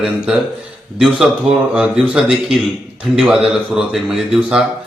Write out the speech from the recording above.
पर्यंत दिवसा देखील थंडी वाजायला सुरुवात होईल. म्हणजे दिवसा.